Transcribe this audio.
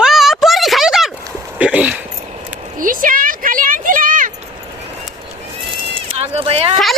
पोरगी खाली उतर. ईशाल, खाली आण तिला. अगं बया. खाली.